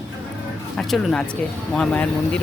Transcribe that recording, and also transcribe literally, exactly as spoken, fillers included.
আর চলুন আজকে মহামায়ার মন্দির।